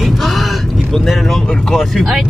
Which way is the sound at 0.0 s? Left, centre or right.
Centre.